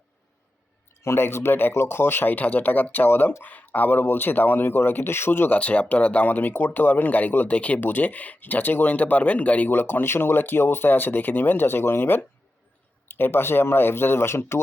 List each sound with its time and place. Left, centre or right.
1.0 s speech: left
5.5 s speech: left